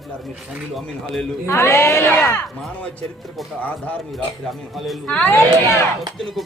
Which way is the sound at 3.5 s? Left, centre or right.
Centre.